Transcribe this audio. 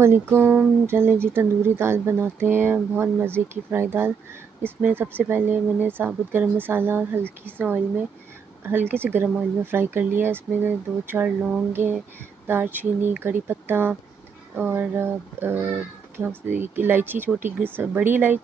वालेकुम। चलें जी, तंदूरी दाल बनाते हैं, बहुत मज़े की फ्राई दाल। इसमें सबसे पहले मैंने साबुत गरम मसाला हल्के से गरम ऑयल में फ्राई कर लिया। इसमें मैंने 2-4 लौंगें, दालचीनी, कड़ी पत्ता और क्या इलायची, छोटी बड़ी इलायची।